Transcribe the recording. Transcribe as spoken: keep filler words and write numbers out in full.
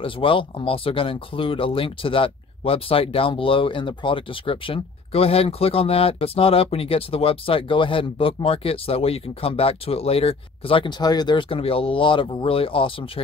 As well. I'm also gonna include a link to that website down below in the product description. Go ahead and click on that. If it's not up when you get to the website, go ahead and bookmark it so that way you can come back to it later, 'cause I can tell you there's gonna be a lot of really awesome training.